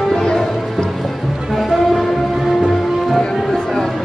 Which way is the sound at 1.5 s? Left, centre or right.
Centre.